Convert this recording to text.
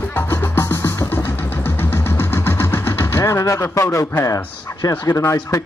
And another photo pass. Chance to get a nice picture.